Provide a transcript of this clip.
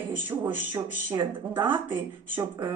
Що ще дати, щоб.